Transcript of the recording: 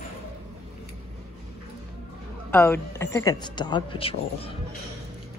Oh, I think it's Dog Patrol.